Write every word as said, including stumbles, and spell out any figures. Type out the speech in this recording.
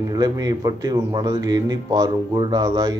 நிலைமையை பற்றி உன் மனதில் எண்ணி பாரும். குருநாதா.